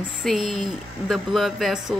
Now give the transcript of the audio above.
See the blood vessels.